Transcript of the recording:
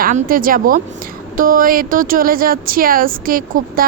আনতে যাব। তো এই তো চলে যাচ্ছি আজকে খুব।